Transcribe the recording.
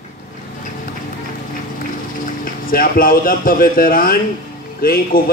Să-i aplaudăm pe veterani, câini cu